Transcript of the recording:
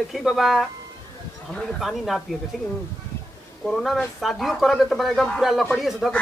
देखी बाबा, हमनी के पानी ना पिए के, ठीक है? कोरोना में शादियों करब तो बड़ा एकदम पूरा लकड़िए से धक।